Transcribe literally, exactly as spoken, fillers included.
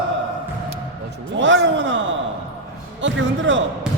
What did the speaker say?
아, 좋아, 영원아. 어깨 흔들어.